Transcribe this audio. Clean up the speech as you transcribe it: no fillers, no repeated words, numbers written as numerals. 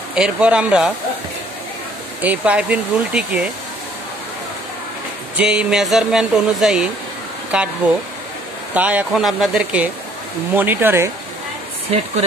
এরপর আমরা এই পাইপিং রুলটিকে যেই মেজারমেন্ট অনুযায়ী কাটবো তা এখন আপনাদেরকে মনিটরে সেট করে।